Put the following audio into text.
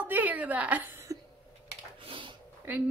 To hear that. And